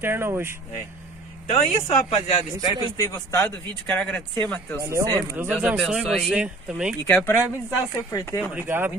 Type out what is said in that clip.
Interna hoje. É. Então é isso, rapaziada. Espero que vocês tenham gostado do vídeo. Quero agradecer, Matheus. você, Valeu, mano. Deus abençoe você também. E quero parabenizar você por ter, mano. Obrigado.